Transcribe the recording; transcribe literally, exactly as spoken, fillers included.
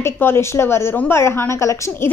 பாலிஷில் வருது. ரொம்ப அழகான கலெக்ஷன் இது.